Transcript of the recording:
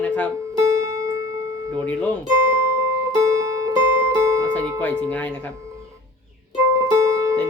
นะครับ โดดดีลง เอาใส่นิ้วก้อยสิง่ายนะครับ แต่